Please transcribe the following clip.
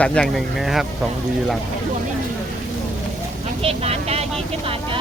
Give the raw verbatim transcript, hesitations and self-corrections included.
สันอย่างหนึ่งนะครับของบุรีรัมย์ เทศร้านจ้ายี่สิบบาทจ้า.